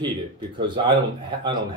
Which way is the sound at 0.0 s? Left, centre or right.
Centre.